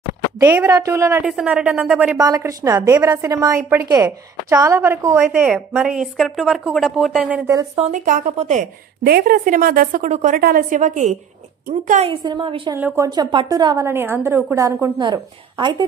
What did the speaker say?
దేవరా 2లో నటిస్తున్నారట నందమూరి బాలకృష్ణ. దేవరా సినిమా ఇప్పటికే చాలా వరకు అయితే మరి స్క్రిప్ట్ వర్క్ కూడా పూర్తయిందని తెలుస్తోంది. కాకపోతే దేవరా సినిమా దర్శకుడు కొరటాల శివకి ఇంకా ఈ సినిమా విషయంలో కొంచెం పట్టు రావాలని అందరూ కూడా అనుకుంటున్నారు. అయితే